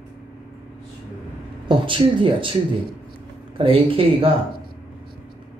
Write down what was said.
7D야, 7D. 그러니까 AK가.